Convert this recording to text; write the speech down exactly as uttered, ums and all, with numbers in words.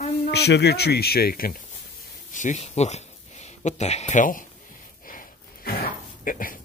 Sugar tree shaking. See? Look. What the hell?